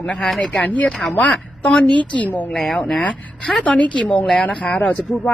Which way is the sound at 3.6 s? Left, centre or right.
Left.